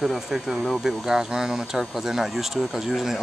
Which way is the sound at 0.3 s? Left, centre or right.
Centre.